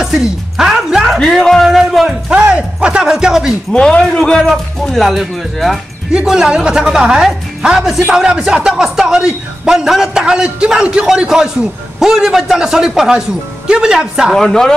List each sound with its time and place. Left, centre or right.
0.0 s music: centre
1.2 s speech: centre
2.5 s a man's voice: right
3.7 s speech: left
4.2 s a man's voice: centre
14.3 s speech: centre